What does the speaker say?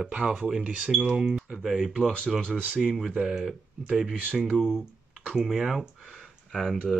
Powerful indie singalong. They blasted onto the scene with their debut single, Call Me Out, and